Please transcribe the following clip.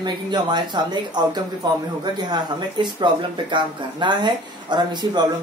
Making जो हमारे सामने एक आउटकम के फॉर्म में होगा कि हाँ, हमें इस प्रॉब्लम पे काम करना है और हम इसी प्रॉब्लम।